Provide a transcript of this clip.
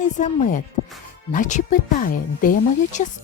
Замет, наче питає, де моя частина.